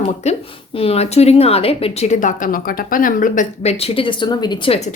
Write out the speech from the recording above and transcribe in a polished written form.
നമുക്ക് ചുരുങ്ങാതെ ബെഡ്ഷീറ്റ് ഇതാക്കാൻ നോക്കാം കേട്ടോ. അപ്പോൾ നമ്മൾ ബെഡ്ഷീറ്റ് ജസ്റ്റ് ഒന്ന് വിരിച്ച് വെച്ചിട്ടുണ്ട്.